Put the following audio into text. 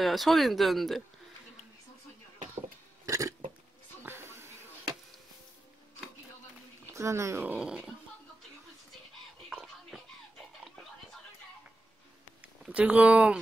소리 듣는데. 불안해요. 지금.